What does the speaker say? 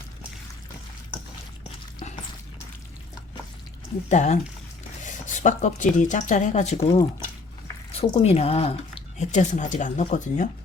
일단 수박 껍질이 짭짤해가지고 소금이나 액젓은 아직 안 넣었거든요.